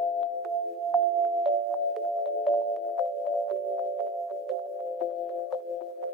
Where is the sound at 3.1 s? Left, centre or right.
Right.